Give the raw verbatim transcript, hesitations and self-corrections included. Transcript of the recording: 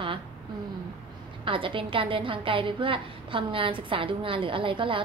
อืม อาจจะเป็นการเดินทางไกลไปเพื่อทำงานศึกษาดูงานหรืออะไรก็แล้ว